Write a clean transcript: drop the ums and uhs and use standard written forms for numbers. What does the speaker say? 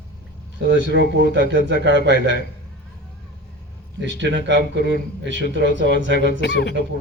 सदाशिवराव पोळ तात्यांचा काळ पाहिला आहे. निष्ठेनं काम करून यशवंतराव चव्हाण साहेबांचं स्वप्न पूर्ण.